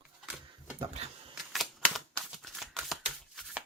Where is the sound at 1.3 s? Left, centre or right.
Centre.